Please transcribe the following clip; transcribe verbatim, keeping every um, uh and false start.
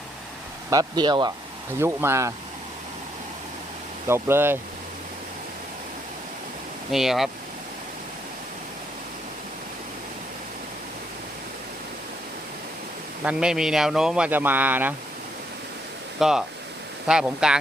แป๊บเดียวอ่ะพายุมา จบเลย นี่ครับ มันไม่มีแนวโน้มว่าจะมานะ ก็ถ้าผมกาง